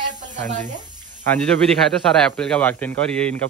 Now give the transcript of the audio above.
हाँ जी, हाँ जी, जो भी दिखाया था सारा एप्पल का बाग था इनका, और ये इनका।